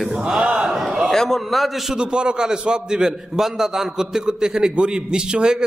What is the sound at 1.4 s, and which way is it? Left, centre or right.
Speech, centre.